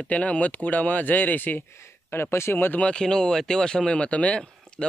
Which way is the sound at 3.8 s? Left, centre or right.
Left.